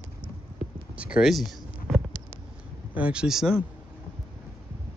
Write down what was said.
It's crazy. It actually snowed.